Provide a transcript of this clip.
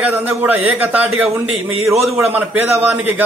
అందరూ కూడా ఏకతాటిగా ఉండి ఈ రోజు కూడా మన పేదవానికి.